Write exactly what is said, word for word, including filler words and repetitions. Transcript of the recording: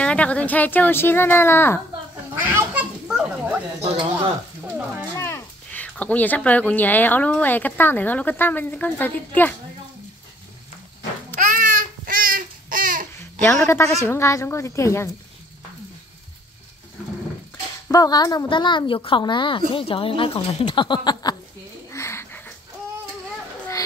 Tao có tôi chơi châu xí lên nè là. Họ cũng nhà sắp rồi cũng nhà ở lúc cái tao này lúc cái tao mình con chơi tiếp tiếp. Giờ lúc cái tao cái chuyện cái chúng có tiếp tiếp vậy. Bao cái nó một ta làm nhiều không nè, thế cho ai còn làm đâu.